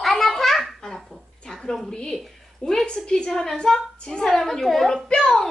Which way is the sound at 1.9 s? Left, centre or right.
Left.